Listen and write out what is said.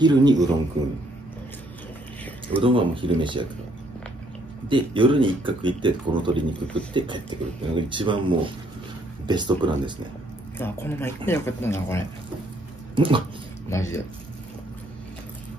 昼にうどん食う。うどんはもう昼飯やから。で、夜に一角行って、この鶏肉食って帰ってくるっていうのが一番もうベストプランですね。あ、この前行ってよかったな、これ。マジで。